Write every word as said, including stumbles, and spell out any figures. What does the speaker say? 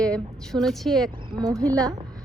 শুনেছি এক মহিলা।